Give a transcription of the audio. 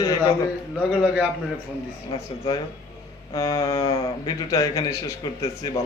আমি লগে লগে আপনারে ফোন দিছি। আচ্ছা, যাই হোক, ভিডিওটা এখানে শেষ করতেছি।